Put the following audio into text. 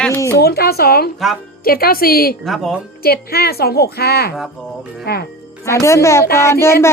092 ครับ 794 ครับผม 7526ค่ะ ครับผม ค่ะ เดินแบบก่อนเดินแบบ